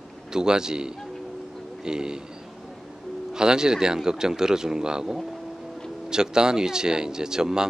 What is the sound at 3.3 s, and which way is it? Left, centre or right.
A man's voice, centre.